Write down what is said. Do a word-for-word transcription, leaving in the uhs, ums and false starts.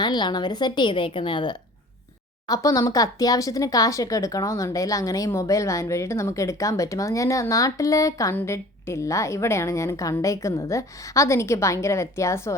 വാനിലാണ് അവർ set ചെയ്തേക്കുന്നത്. അപ്പോൾ നമുക്ക് അത്യാവശ്യത്തിന് കാശൊക്കെ എടുക്കണമെന്നുണ്ടെങ്കിൽ അങ്ങനെ ഈ മൊബൈൽ വാൻ വഴിയിട്ട് നമുക്ക് എടുക്കാൻ പറ്റും. അത് ഞാൻ നാട്ടിൽ കണ്ടിട്ടില്ല, ഇവിടെയാണ് ഞാൻ കണ്ടേക്കുന്നത്. അതെനിക്ക് ഭയങ്കര വ്യത്യാസം.